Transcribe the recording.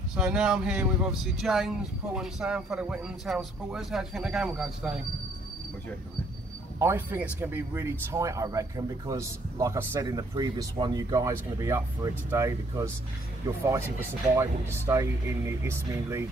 So now I'm here with obviously James, Paul and Sam for the Whitton Town supporters. How do you think the game will go today? What do you reckon, mate? I think it's going to be really tight, I reckon, because like I said in the previous one, you guys are going to be up for it today because you're fighting for survival to stay in the Isthmian League.